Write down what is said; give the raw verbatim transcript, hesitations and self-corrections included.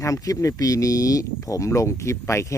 ทำคลิปในปีนี้ผมลงคลิปไปแค่